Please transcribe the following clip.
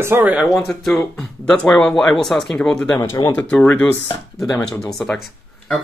Sorry, I wanted to... That's why I was asking about the damage. I wanted to reduce the damage of those attacks.